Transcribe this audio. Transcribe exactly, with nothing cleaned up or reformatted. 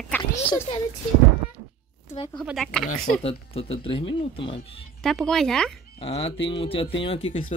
Caixa. Eu quero tirar. Tu vai com a roupa da caixa? Ah, falta, falta três minutos, mas. Tá por mais já? Ah, tem um, já tem um aqui que.